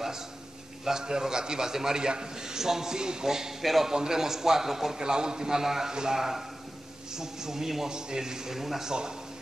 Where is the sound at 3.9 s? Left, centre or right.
Centre.